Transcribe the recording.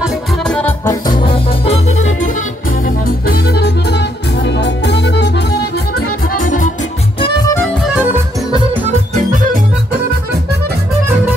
(no speech)